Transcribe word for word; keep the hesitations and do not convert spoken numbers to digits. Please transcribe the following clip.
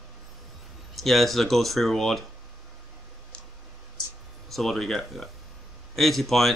Yeah, this is a gold free reward. So what do we get? We got eighty points.